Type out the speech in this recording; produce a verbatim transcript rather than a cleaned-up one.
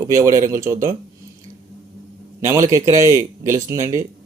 ఉపయోగపడే రంగులు చూద్దాం. నెమలి కెక్కిరాయి గెలుస్తుందండి.